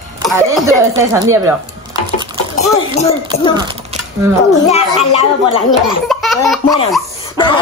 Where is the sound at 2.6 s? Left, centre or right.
Centre.